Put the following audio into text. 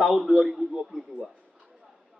Tahun 2022.